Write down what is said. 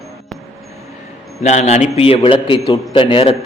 நான் அனுப்பிய விளக்கை தொட்ட நேரத்தில்.